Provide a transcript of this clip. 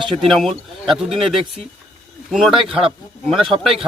আসছে তৃণমূল, এতদিনে দেখছি কোনোটাই খারাপ, মানে সবটাই খারাপ।